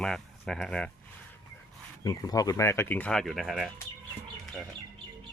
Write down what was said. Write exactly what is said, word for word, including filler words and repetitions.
มากนะฮะนะ คุณพ่อคุณแม่ก็กินข้าวอยู่นะฮะนะ